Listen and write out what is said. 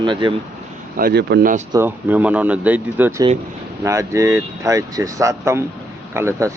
જેમ આજે પણ નાસ્તો મહેમાનોને દઈ દીધો છે અને આજે થાય છે સાતમ, કાલે થશે.